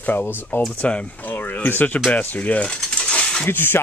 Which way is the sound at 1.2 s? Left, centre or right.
Left.